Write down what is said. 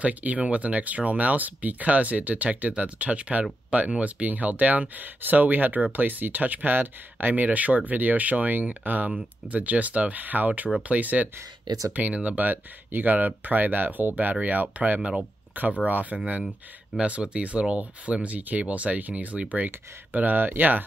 Click even with an external mouse because it detected that the touchpad button was being held down. So we had to replace the touchpad. I made a short video showing the gist of how to replace it. It's a pain in the butt. You gotta pry that whole battery out, pry a metal cover off, and then mess with these little flimsy cables that you can easily break. But yeah,